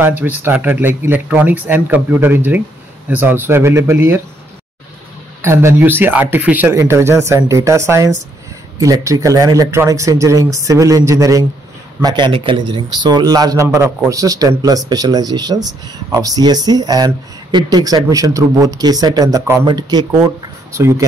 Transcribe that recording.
Branch which started like electronics and computer engineering is also available here. And then you see artificial intelligence and data science, electrical and electronics engineering, civil engineering, mechanical engineering. So large number of courses, 10 plus specializations of CSE, and it takes admission through both KSET and the COMEDK code. So you can